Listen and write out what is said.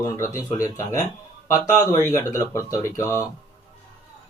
சொல்லியிருக்காங்க. 10வது வழிகாட்டுதலை பொறுத்த வரைக்கும்.